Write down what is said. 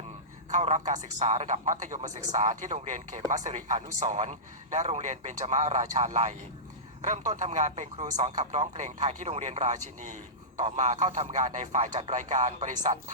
เข้ารับการศึกษาระดับมัธยมศึกษาที่โรงเรียนเขมสิริอนุสรณ์และโรงเรียนเบญจมราชาลัย เริ่มต้นทำงานเป็นครูสอนขับร้องเพลงไทยที่โรงเรียนราชินี ต่อมาเข้าทำงานในฝ่ายจัดรายการบริษัท